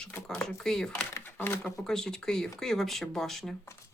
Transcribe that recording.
Що покаже? Київ. А ну-ка, покажіть Київ. Київ вообще башня.